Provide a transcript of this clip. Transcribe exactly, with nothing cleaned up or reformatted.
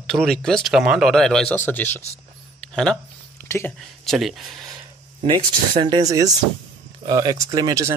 Through request, command, order, advice और suggestions, है ना? ठीक है, चलिए, next sentence is exclamatory.